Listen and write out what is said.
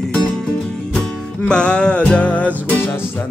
Badas gozas.